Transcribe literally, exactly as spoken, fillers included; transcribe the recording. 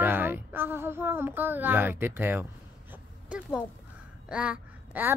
Rồi. Nó không, không, không có răng. Rồi tiếp theo. Tiết mục là, là.